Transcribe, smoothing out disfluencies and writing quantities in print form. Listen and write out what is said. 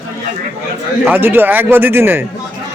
আর দুটো একবার দিতে নেই।